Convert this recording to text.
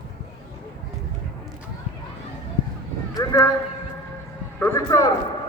Şimdi çocuklar.